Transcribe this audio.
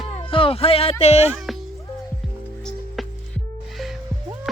Oh, hi ate!